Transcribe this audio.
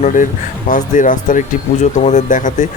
পাশ দিয়ে রাস্তার একটি পুজো তোমাদের দেখাতে।